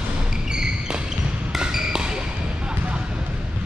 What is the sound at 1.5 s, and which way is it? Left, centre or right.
Basketball bounce, centre.